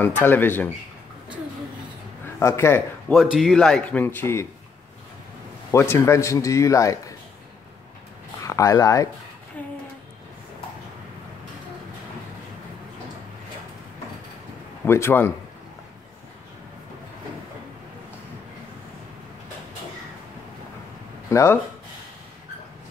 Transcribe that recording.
On television. Okay, what do you like, Mingchi? What invention do you like? I like. Which one? No?